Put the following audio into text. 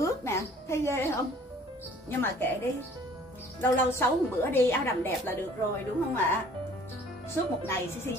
Ướt nè, thấy ghê không? Nhưng mà kệ đi, lâu lâu xấu một bữa đi, áo đầm đẹp là được rồi, đúng không ạ? Suốt một ngày CC.